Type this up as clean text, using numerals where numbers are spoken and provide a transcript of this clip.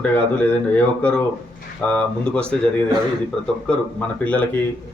కాదు, లేదంటే ఏ ఒక్కరు ముందుకు వస్తే జరిగేది కాదు. ఇది ప్రతి ఒక్కరు మన పిల్లలకి.